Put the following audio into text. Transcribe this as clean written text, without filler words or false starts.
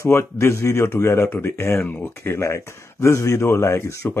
Watch this video together to the end, okay? Like, this video, like, is super.